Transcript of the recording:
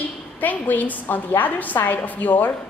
Penguins on the other side of your